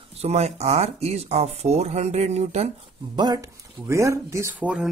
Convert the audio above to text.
So my R is of 400 Newton, but where this 400